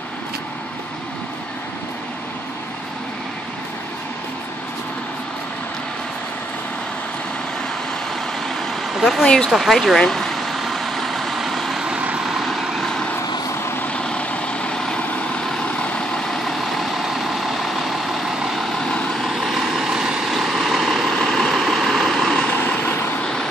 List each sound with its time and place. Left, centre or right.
9.2 s speech: centre
9.5 s speech: centre
9.9 s vehicle: centre
12.4 s vehicle: centre
13.9 s vehicle: left; by 19.9 s centre
19.9 s vehicle: centre
20.2 s vehicle: centre
21.2 s vehicle: centre
22.7 s vehicle: left